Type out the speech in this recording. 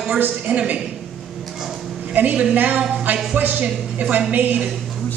Worst enemy. And even now, I question if I made